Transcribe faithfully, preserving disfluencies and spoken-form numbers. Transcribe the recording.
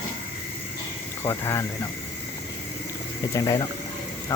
ขอทานเลยเนาะ เฮ็ดจังไดเนาะ